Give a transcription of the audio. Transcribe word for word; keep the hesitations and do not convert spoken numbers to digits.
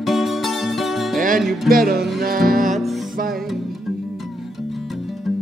And you better not fight.